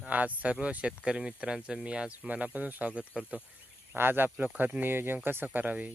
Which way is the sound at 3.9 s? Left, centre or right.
Right.